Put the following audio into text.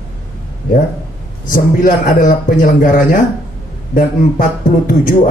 Ya, 9 adalah penyelenggaranya dan 47.